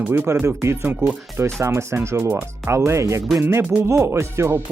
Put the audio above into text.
Випередив підсумку той самий Сен-Жилуаз. Але якби не було ось цього.